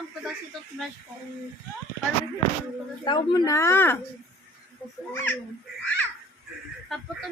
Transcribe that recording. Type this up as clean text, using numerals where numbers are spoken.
Ko daw si toothbrush ko. Parang Tawag mo na. Kaputol.